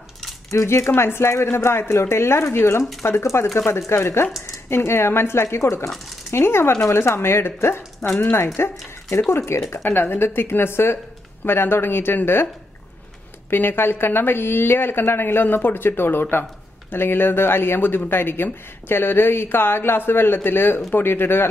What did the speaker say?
രുചിയൊക്കെ മനസ്സിലായി വരുന്ന പ്രായത്തിലോട്ട് എല്ലാ രുചികളും പതുക്കെ പതുക്കെ പതുക്കെ അവർക്ക് മനസ്സിലാക്കി കൊടുക്കണം. ഇനി ഞാൻ പറഞ്ഞ പോലെ സമയമെടുത്ത് നന്നായിട്ട് ഇത് കുറുക്കിയെടുക്കാം. കണ്ടോ, അതിന്റെ തിക്നെസ് വരാൻ തുടങ്ങിയിട്ടുണ്ട്. പിന്നെ കൽക്കണ്ടം, വലിയ കൽക്കണ്ടാണെങ്കിൽ ഒന്ന് പൊടിച്ചിട്ടോളൂ കേട്ടോ, അല്ലെങ്കിൽ അത് അലിയാൻ ബുദ്ധിമുട്ടായിരിക്കും. ചിലർ ഈ കാ ഗ്ലാസ് വെള്ളത്തിൽ പൊടിയിട്ടിട്ട്.